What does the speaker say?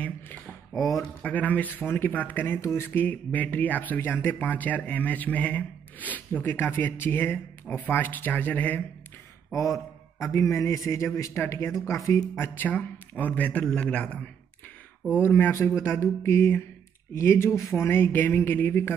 और अगर हम इस फ़ोन की बात करें तो इसकी बैटरी आप सभी जानते हैं 5000 mAh में है, जो कि काफ़ी अच्छी है और फास्ट चार्जर है। और अभी मैंने इसे जब स्टार्ट किया तो काफ़ी अच्छा और बेहतर लग रहा था। और मैं आप सभी को बता दूं कि ये जो फ़ोन है गेमिंग के लिए भी।